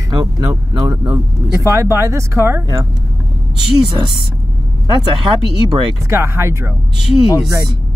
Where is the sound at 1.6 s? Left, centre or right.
Right.